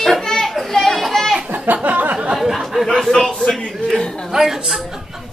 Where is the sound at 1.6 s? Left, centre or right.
Right.